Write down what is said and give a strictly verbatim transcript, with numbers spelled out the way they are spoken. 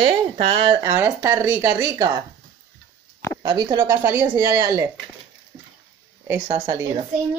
Está, ahora está rica, rica. ¿Has visto lo que ha salido? Enséñale a Ale. Eso ha salido. Enseña.